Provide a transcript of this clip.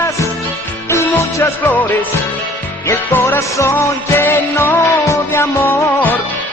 Y muchas flores y el corazón lleno de amor.